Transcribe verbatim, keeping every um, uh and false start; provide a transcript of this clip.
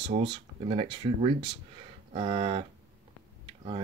In the next few weeks. Uh, I